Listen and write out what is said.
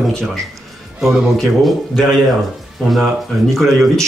Bon tirage. Paolo Banchero. Derrière, on a Nikola Jovic.